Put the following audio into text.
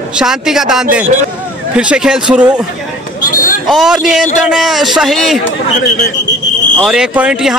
शांति का दान दे। फिर से खेल शुरू और नियंत्रण सही और एक पॉइंट यहाँ।